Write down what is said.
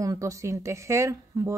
Punto sin tejer.